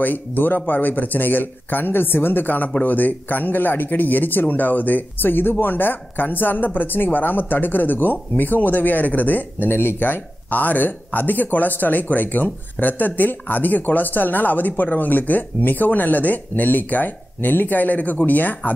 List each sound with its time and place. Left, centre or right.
0.0 s speech: left
9.7 s speech: left